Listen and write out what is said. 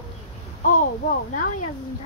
Oh, whoa, now he has his entire.